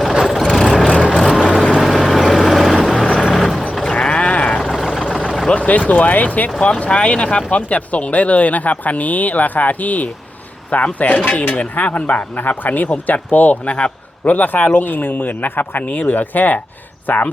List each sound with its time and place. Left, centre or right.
0.1 s vehicle: centre
0.3 s vehicle: centre
4.0 s sheep: left
4.6 s vehicle: centre
5.5 s a sound: left
5.9 s speech: left
6.6 s speech: left